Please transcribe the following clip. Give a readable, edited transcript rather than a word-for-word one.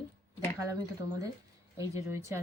দেখালামই তো তোমাদের, এই যে রয়েছে।